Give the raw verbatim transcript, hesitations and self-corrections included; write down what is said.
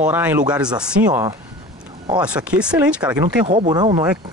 Morar em lugares assim, ó. Ó, isso aqui é excelente, cara. Aqui não tem roubo, não. Não é.